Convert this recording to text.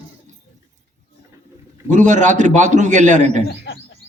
గురుగారు రాత్రి బాత్రూమ్కి వెళ్ళారంటండి.